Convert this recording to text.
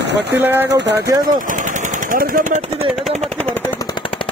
पट्टी लगा के उठा दिया तो। अरे जब मट्टी देगा, जब मट्टी भरतेगी।